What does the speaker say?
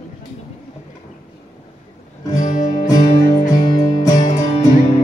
(no speech)